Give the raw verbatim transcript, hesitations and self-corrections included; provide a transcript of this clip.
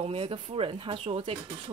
我们有一个夫人，她说这个不错。